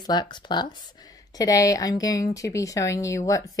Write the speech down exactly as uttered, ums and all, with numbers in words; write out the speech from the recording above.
Luxe Plus. Today I'm going to be showing you what